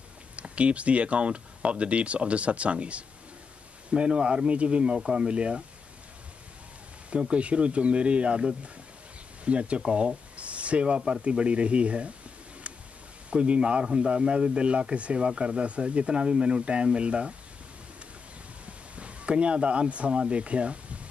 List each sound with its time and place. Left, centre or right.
0.4 s speech: right
7.1 s speech: right
13.3 s speech: right
18.7 s speech: right